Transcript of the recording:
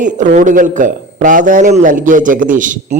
റോഡുകൾക്ക് പ്രാധാന്യം നൽകിയ ജഗദീഷ്.